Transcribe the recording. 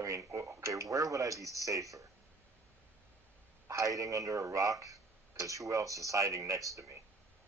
I mean, okay, where would I be safer? Hiding under a rock? Because who else is hiding next to me?